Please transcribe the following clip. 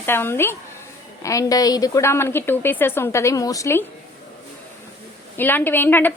ఉంది. అండ్ ఇది కూడా మనకి 2 పీసెస్ ఉంటుంది మోస్ట్లీ. ఇలాంటివి ఏంటంటే.